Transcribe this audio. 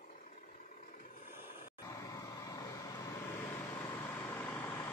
(no speech)